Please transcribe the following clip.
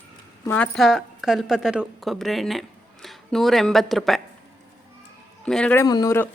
ಮಾಥಾ ಕಲ್ಪತರು ಕೊಬ್ಬರಿ ಎಣ್ಣೆ 180 ರೂಪಾಯಿ, ಮೇಲ್ಗಡೆ 300.